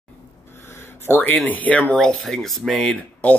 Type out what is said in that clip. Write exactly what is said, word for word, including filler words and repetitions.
For in him were all things made, all